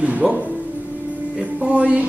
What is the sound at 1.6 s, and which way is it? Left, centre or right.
Speech, right.